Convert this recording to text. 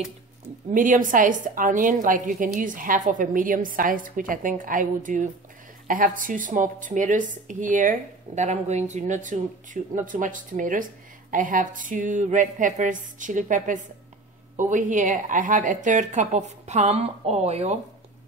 Medium-sized onion, like you can use half of a medium-sized, which I think I will do. I have two small tomatoes here that I'm going to, not too much tomatoes. I have two red peppers, chili peppers over here. I have a third cup of palm oil.